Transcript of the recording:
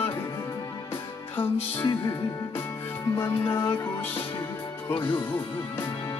당신을 만나고 싶어요.